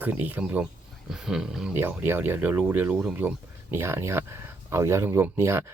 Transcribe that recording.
ขึ้นอีกท่านผู้ชม เดี๋ยวเดี๋ยวเดี๋ยวเดี๋ยวรู้เดี๋ยวรู้ท่านผู้ชมนี่ฮะนี่ฮะเอาอีกแล้วท่านผู้ชมนี่ฮะ